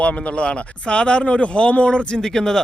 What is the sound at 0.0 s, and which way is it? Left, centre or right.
Speech, left.